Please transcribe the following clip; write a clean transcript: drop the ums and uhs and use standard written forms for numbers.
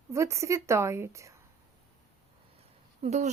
Вицвітають. Дуже.